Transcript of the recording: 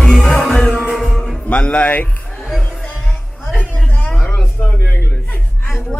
Man like. I don't understand your English.